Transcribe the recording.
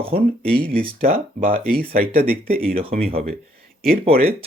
তখন এই লিস্টটা বা এই সাইটটা দেখতে এইরকমই হবে। এরপরে।